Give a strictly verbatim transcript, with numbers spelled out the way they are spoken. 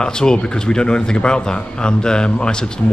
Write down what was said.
At all because we don't know anything about that. And um, I said to them,